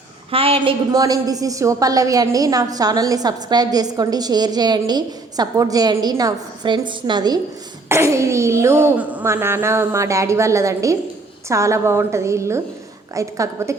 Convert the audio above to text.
Hi అండి, good morning. This is Shivapallavi అండి. నా ఛానల్ని సబ్స్క్రైబ్ చేసుకోండి, షేర్ చేయండి, సపోర్ట్ చేయండి నా ఫ్రెండ్స్. నాది ఈ ఇల్లు మా నాన్న మా డాడీ వాళ్ళదండి. చాలా బాగుంటుంది ఇల్లు అయితే. కాకపోతే.